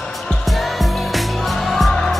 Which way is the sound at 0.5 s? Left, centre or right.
Centre.